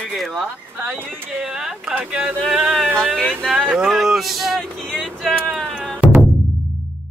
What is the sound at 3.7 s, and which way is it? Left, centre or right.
Speech, centre.